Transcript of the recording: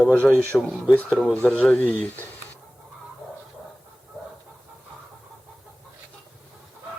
Вважаю, що швидко заржавіють.